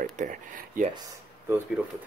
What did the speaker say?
Right there. Yes, those beautiful.